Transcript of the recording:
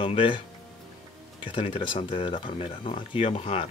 Redondez que es tan interesante de las palmeras, ¿no? Aquí vamos a